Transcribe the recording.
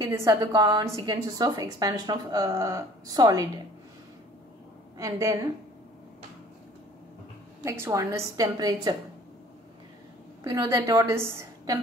These are the consequences of expansion of solid. And then next one is temperature. You know that what is